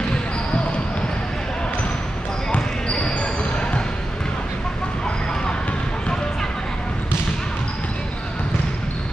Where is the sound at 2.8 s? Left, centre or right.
Left.